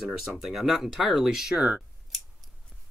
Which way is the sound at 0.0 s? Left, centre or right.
Centre.